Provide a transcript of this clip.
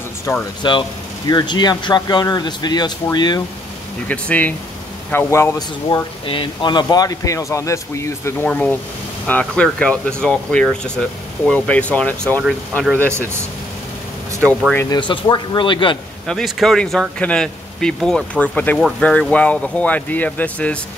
Started. So if you're a GM truck owner, this video is for you. You can see how well this has worked. And on the body panels on this, we use the normal clear coat. This is all clear. It's just an oil base on it. So under this, it's still brand new. So it's working really good. Now these coatings aren't gonna be bulletproof, but they work very well. The whole idea of this is